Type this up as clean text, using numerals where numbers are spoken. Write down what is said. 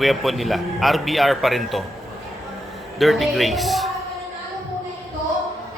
Weapon nila. RBR pa rin to. Dirty Grace. Mananalo po na ito.